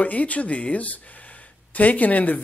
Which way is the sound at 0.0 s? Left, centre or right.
Left.